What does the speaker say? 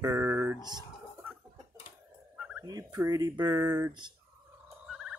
Birds. You pretty birds.